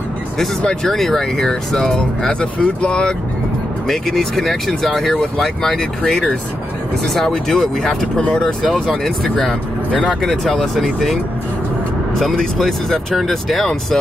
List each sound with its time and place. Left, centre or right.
0.8 s speech: centre
3.8 s speech: centre
10.2 s speech: centre
12.2 s speech: centre